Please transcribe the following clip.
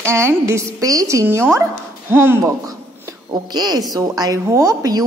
And this page in your homework. Okay, so I hope you